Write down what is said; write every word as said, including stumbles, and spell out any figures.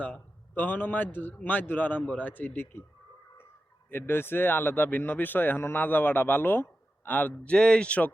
তখনও মারধর আরম্ভ করে। আচ্ছা, এটা কি? এটা হচ্ছে আলাদা ভিন্ন বিষয়, এখনো না যাওয়াটা ভালো। আর যেই সকল।